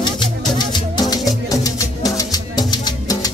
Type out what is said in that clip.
(no speech)